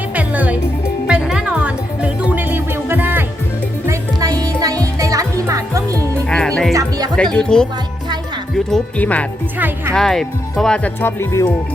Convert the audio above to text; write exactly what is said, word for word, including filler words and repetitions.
เป็นเลย เป็นแน่นอนหรือดูในรีวิวก็ได้ ในในในในร้านอีมาร์ทก็มีรีวิวจากเบียร์เขาจะ ใน YouTube รีวิวไว้ใช่ค่ะ YouTube e-mart ใช่ค่ะ ใช่ เพราะว่าจะชอบรีวิว